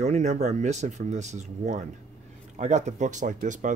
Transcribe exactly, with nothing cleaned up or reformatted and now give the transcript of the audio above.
The only number I'm missing from this is one. I got the books like this, by